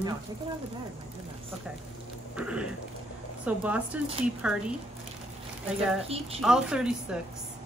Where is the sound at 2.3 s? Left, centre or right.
Centre.